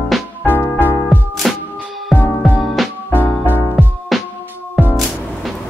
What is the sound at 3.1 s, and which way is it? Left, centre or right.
Music, left.